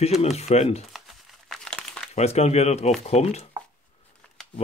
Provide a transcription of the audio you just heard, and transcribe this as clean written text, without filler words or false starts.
Fisherman's Friend. Ich weiß gar nicht, wer da drauf kommt.